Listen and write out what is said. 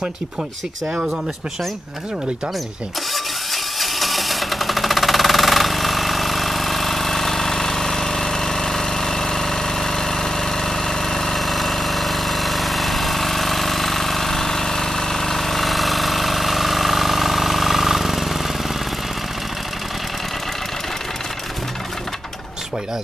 20.6 hours on this machine. It hasn't really done anything. Sweet as.